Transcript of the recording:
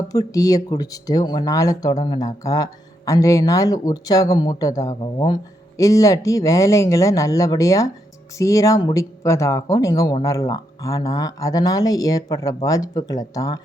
Cup டீயை குடிச்சிட்டு உங்கள் நாளை தொடங்கினாக்கா அன்றைய நாள் உற்சாகம் மூட்டதாகவும் இல்லாட்டி வேலைங்களை நல்லபடியாக சீராக முடிப்பதாகவும் நீங்கள் உணரலாம். ஆனால் அதனால் ஏற்படுற பாதிப்புகளை தான்.